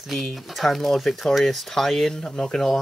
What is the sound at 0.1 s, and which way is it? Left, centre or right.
Speech, centre.